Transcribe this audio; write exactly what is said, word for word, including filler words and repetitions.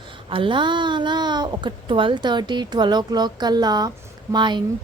అలా అలా ఒక twelve thirty twelve ఓ clock కల్లా మా ఇంటి.